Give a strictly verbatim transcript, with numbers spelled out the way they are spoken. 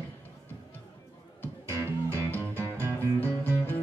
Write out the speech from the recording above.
(no speech)